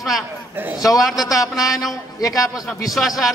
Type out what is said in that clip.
सौहार्दता अपनाएनौँ, एक आपसमा विश्वास।